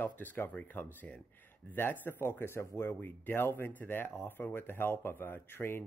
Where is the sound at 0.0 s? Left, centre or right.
Left.